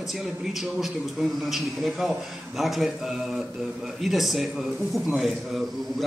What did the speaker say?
Cijele priče, ovo što je gospodin gradonačelnik rekao, dakle, ide se, ukupno je u